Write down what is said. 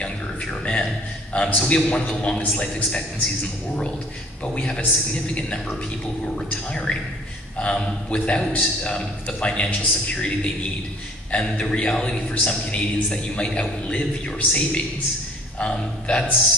Younger if you're a man. So we have one of the longest life expectancies in the world, but we have a significant number of people who are retiring without the financial security they need. And the reality for some Canadians that you might outlive your savings, that's